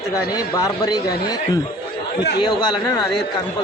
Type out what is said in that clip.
కానీ బార్బరీ కానీ మీకు ఏ కావాలన్నా నా దగ్గర కనుక్కోవాలి.